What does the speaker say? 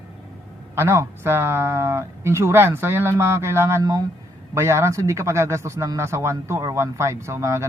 Ano, sa insurance. So yan lang mga kailangan mong bayaran. So hindi ka pagagastos ng nasa 1.2 or 1.5. So mga